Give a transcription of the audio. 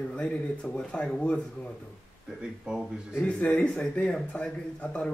Related it to what Tiger Woods is going through. That they bogus as He said, "Damn, Tiger, I thought it